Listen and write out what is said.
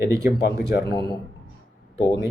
എനിക്കും പങ്കുചേരണമെന്ന് തോന്നി.